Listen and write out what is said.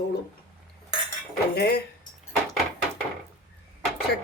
പിന്നെ.